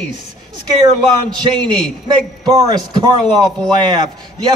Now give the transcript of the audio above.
Scare Lon Chaney, make Boris Karloff laugh. Yes.